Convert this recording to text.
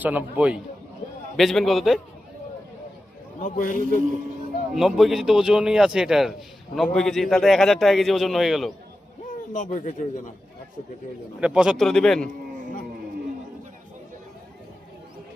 95। বেচবেন কততে? 90 হলে বেচবো। 90 কেজি তো ওজনই আছে এটার। 90 কেজি, তাহলে 1000 টাকা কেজি ওজন হয়ে গেল। 90 কেজি ওজন, 100 কেজি ওজন। এটা 75 দিবেন?